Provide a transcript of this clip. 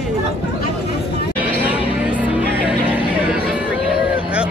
Now we're seated.